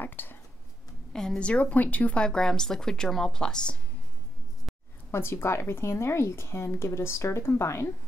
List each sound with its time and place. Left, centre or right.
0.0 s speech: left
1.1 s a woman's voice: centre
5.1 s speech: left